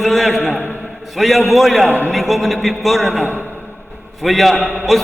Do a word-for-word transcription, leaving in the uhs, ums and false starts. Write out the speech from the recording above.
Незалежна, своя воля нікому не підкорена, своя.